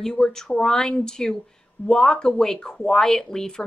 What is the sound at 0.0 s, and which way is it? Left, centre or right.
A woman's voice, centre.